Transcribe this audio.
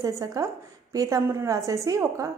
చేసాక పీతాంబరం రాసేసి ఒక